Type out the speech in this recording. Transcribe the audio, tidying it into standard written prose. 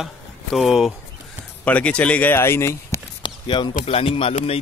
तो पढ़ के चले गए, आई नहीं, या उनको प्लानिंग मालूम नहीं।